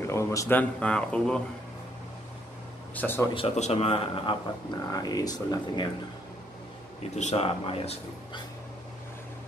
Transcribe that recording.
Almost done, mga katubo. Isa to sa mga apat na i-install natin ngayon dito sa Maya's Group.